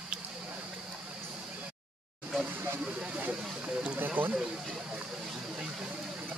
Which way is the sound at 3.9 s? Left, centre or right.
Right.